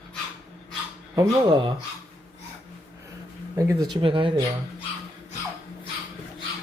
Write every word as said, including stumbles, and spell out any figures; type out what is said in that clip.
밥 먹어. 애기도 집에 가야 돼요.